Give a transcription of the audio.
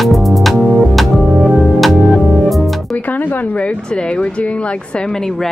We kind of gone rogue today. We're doing like so many red.